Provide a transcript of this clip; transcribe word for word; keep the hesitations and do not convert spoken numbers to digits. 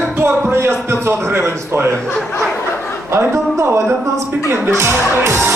Пор проїзд п'ятсот гривень стоїть? I don't know, I don't know speak English.